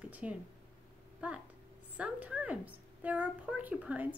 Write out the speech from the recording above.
Saskatoon. But sometimes there are porcupines.